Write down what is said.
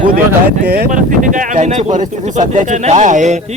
देत आहेत ते. परिस्थिती काय आम्ही नाही बोलू. त्यांची परिस्थिती सध्याची काय आहे?